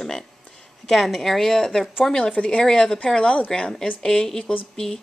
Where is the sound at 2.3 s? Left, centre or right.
Left.